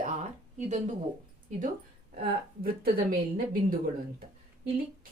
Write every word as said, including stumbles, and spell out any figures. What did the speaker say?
R, ಇದೊಂದು ಓ. ಇದು ಆ, ವೃತ್ತದ ಮೇಲಿನ ಬಿಂದುಗಳು ಅಂತ. ಇಲ್ಲಿ.